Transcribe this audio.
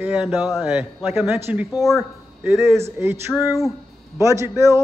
And like I mentioned before, it is a true budget build.